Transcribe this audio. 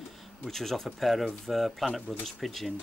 which was off a pair of Planet Brothers pigeons.